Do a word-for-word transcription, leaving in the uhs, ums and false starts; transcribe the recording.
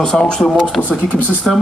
Aukštojo mokslo, sakykim, sistemai.